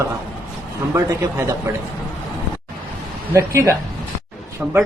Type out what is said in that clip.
बघा, 100% फायदा पडेल. नक्की का? 100.